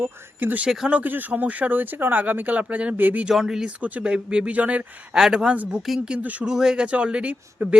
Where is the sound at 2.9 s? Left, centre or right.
Right.